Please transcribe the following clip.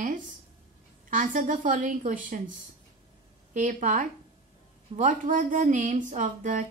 Is answer the following questions. A part, what were the names of the